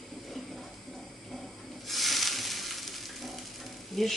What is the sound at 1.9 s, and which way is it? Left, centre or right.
Rub, centre.